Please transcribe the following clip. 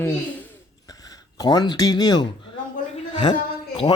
Continue. হ্যাঁ।